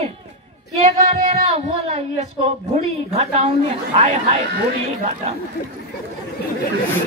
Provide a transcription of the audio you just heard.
के गरेर होला यसको भुँडी घटाउने, हाय हाय भुँडी घटाउने।